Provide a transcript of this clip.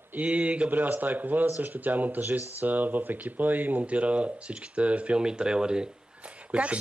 И Габриела Стайкова, също тя е монтажист в екипа и монтира всичките филми и трейлери, които ще